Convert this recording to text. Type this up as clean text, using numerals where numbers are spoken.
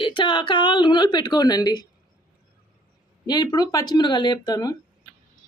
కావాలనుకున్న వాళ్ళు పెట్టుకోండి. నేను ఇప్పుడు పచ్చిమిరపకాయలు వేపుతాను.